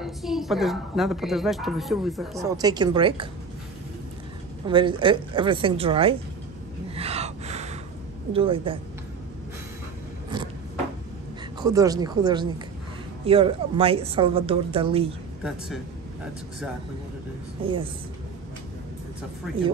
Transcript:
Надо подождать, чтобы все высохло. So taking break. Everything dry. Do like that. Художник, художник. You're my Salvador Dali. That's it. That's exactly what it is. Yes. It's a freaking